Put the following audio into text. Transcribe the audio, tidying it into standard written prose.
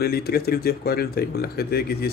El i3 3240 y con la GTX.